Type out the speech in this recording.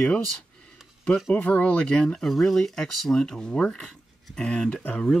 But overall, again, a really excellent work and a really